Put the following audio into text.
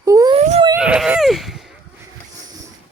Уй!